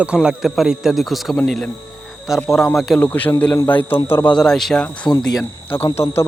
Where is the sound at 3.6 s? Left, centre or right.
Left.